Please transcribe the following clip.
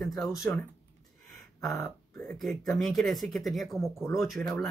Traducciones, que también quiere decir que tenía como colocho, era blanco.